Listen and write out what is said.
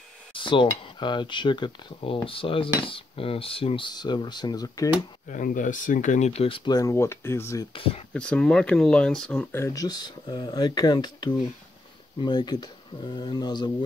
So I checked all sizes, seems everything is okay, and I think I need to explain what is it. It's a marking lines on edges. I can't to make it another way.